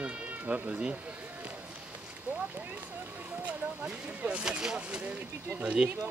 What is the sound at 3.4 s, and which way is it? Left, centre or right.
Speech, right.